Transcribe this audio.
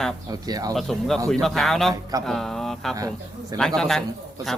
โอเคเอา ผสมกับขุยมะพร้าวเนาะ ครับผม อ๋อครับผม เสร็จแล้วก็ หลังจากนั้น ผสม